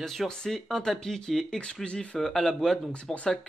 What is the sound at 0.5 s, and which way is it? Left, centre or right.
Speech, centre.